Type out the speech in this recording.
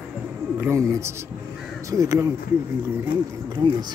Groundnuts. So the groundnuts.